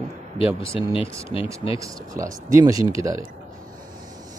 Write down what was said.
بیا پسې next next next، خلاص. دی ماشین کې دا دی.